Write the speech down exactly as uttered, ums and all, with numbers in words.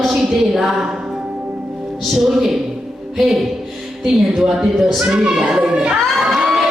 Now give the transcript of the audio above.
ရှိသေးလား။စိုးရင်ဟေးတင်ရင်တော့တင်တော့စိုးရင်ရလိမ့်မယ်။